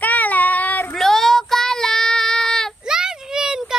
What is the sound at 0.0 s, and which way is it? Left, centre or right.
Child singing, left.